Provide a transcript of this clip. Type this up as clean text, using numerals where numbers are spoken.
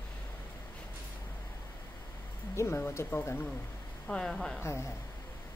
咦，唔係喎，直播緊㗎喎。係啊係啊。係係。